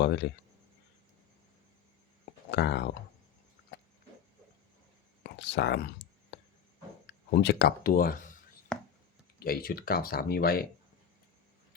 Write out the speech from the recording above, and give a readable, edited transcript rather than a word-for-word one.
ไว้เลย 9 3ผมจะกลับตัว ใหญ่ชุด 93 นี้ไว้